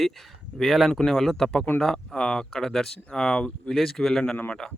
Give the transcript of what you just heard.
వేయాలనుకునే వాళ్ళు తప్పకుండా అక్కడ విలేజ్కి వెళ్ళండి అన్నమాట.